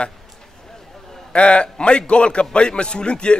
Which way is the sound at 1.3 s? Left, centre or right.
Left.